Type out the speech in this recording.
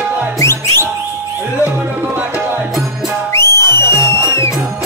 लोक लोक वाटवाय लागला.